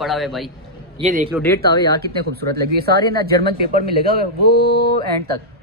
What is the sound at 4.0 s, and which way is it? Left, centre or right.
Speech, right.